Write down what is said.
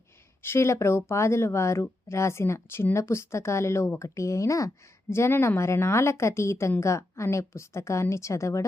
శ్రీల ప్రభుపాదుల వారు రాసిన చిన్న పుస్తకాలలో ఒకటి అయిన జనన మరణాలకతీతంగా అనే పుస్తకాన్ని చదవడం.